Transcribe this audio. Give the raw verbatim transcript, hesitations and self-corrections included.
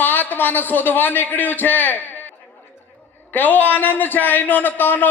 આત્માને શોધવા નીકળ્યું છે. કેવો આનંદ છે અહીંનો ને તોનો.